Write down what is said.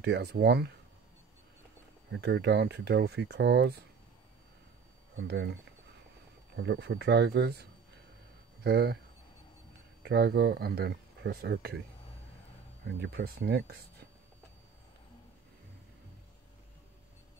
It as one. I go down to Delphi Cars and then I look for drivers there, driver, and then press OK, and you press next.